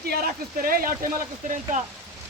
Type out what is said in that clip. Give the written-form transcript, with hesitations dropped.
ಯಾರು ಹಾಕಿಸ್ತಾರೆ, ಯಾವ ಟೈಮಲ್ಲಿ ಹಾಕಿಸ್ತಾರೆ ಅಂತ.